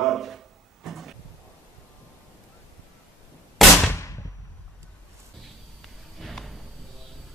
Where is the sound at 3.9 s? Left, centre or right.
Left.